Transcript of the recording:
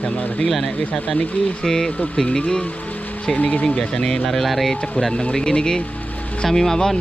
Damel niki lah nek wisata niki si tubing niki sik niki sing biasane lare-lare ceguran teng mriki niki sami mawon.